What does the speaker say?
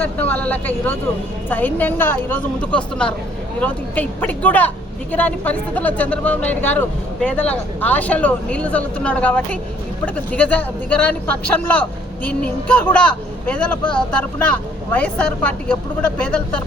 కట్టిన వాళ్ళ లెక్క ఈరోజు సైన్యంగా ఈరోజు ముందుకు వస్తున్నారు. ఈరోజు ఇంకా ఇప్పటికి కూడా దిగిరాని పరిస్థితుల్లో చంద్రబాబు నాయుడు గారు పేదల ఆశలు నీళ్లు చల్లుతున్నాడు. కాబట్టి ఇప్పటికి దిగరాని పక్షంలో దీన్ని ఇంకా కూడా పేదల తరపున వైఎస్ఆర్ పార్టీ ఎప్పుడు కూడా పేదల తరపున.